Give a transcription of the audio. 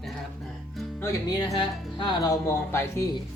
นะครับนอกจากนี้นะฮะถ้าเรามองไปที่